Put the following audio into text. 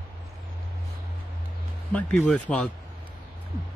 Might be worthwhile.